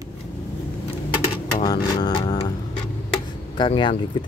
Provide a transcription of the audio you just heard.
Còn các anh em thì cứ.